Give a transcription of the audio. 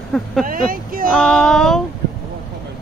Thank you. Oh.